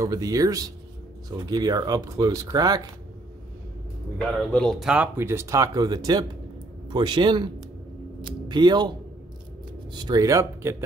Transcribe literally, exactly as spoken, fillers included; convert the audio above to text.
Over the years. So we'll give you our up-close crack. We got our little top. We just taco the tip, push in, peel, straight up, get that.